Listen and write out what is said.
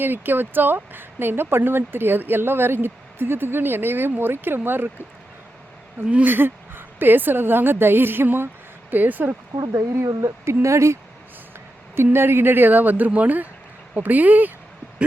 நிற்க வச்சா நான் என்ன பண்ணுவேன்னு தெரியாது. எல்லாம் வேற இங்கே திகு திகுன்னு என்னையவே முறைக்கிற மாதிரி இருக்குது. பேசுகிறதாங்க தைரியமாக பேசுறதுக்கு கூட தைரியம் இல்லை. பின்னாடி பின்னாடி கின்னாடி ஏதாவது வந்துருமான்னு அப்படியே.